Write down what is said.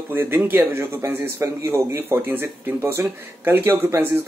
पूरे दिन की एवरेज ऑक्यूपेंसी इस फिल्म की होगी 14 से 15%। कल की ऑक्यूपेंसी।